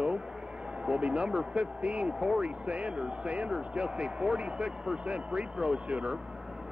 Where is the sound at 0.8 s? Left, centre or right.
Right.